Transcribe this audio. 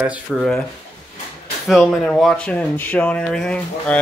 Guys, for filming and watching and showing and everything. All right.